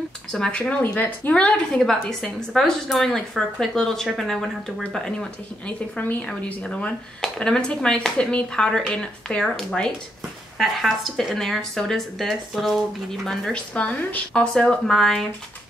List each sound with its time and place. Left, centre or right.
0.3 s a woman's voice: centre
5.9 s a woman's voice: centre
13.5 s a woman's voice: centre